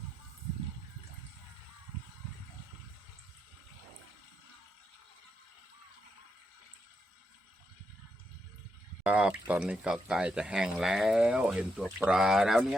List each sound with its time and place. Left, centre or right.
9.0 s speech: centre